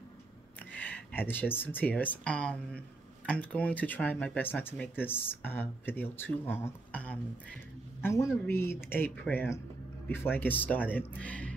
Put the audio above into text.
Had to shed some tears. I'm going to try my best not to make this video too long. I want to read a prayer before I get started.